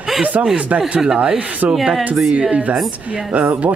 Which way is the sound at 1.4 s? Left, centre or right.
Right.